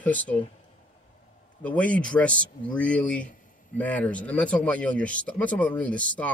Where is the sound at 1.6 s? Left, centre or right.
Centre.